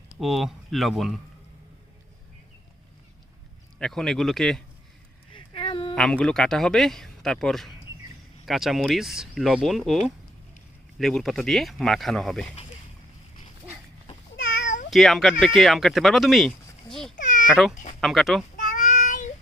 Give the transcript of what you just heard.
ও লবণ। এখন এগুলোকে আমগুলো কাটা হবে, তারপর কাঁচামরিচ, লবণ ও লেবুর পাতা দিয়ে মাখানো হবে। কে আম কাটবে? কে আম কাটতে পারবা তুমি? জি। কাটো, আম কাটো।